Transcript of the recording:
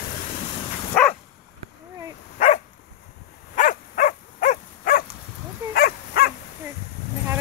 All right. Okay. Here, can I have it?